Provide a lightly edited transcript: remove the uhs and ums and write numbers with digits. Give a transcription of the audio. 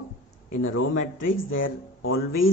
In a row matrix there always